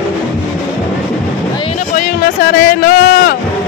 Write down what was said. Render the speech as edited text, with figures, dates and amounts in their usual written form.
Ayun na po yung Nazareno.